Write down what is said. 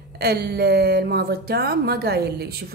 الماضي التام ما قايل لي. شوفوا.